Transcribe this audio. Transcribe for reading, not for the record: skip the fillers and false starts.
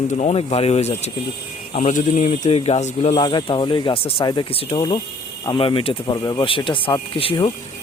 দিন অনেক ভারী হয়ে যাচ্ছে। কিন্তু আমরা যদি নিয়মিত এই গাছগুলো লাগাই তাহলে এই গাছের চাহিদা কিছুটা হলেও আমরা মেটাতে পারবো। এবার সেটা ছাদ কৃষি হোক।